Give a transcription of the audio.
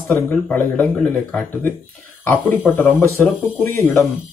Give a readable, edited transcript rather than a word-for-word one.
சாஸ்திரங்கள் பல இடங்களிலே காட்டுது. அப்படிப்பட்ட ரொம்ப சிறப்புக்குரிய இடம்.